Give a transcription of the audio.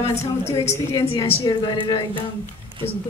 छौँ। त्यो एक्सपिरियन्स यहाँ सेयर गरेर एकदम।